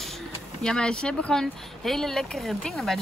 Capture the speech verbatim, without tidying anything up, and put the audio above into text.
Ja, maar ze hebben gewoon hele lekkere dingen bij de